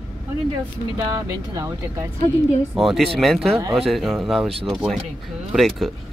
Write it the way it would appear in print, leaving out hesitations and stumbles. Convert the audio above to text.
확인되었습니다. 멘트 나올 때까지. 확인되었습니다. This 멘트, now is the going 브레이크. 브레이크.